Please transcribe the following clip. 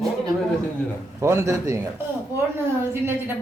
ஃபோனும் திருத்துவீங்க? போன சின்ன சின்ன.